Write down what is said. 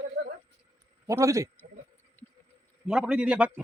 পটল দিছি, মরা পটল দিয়ে দিই একবার।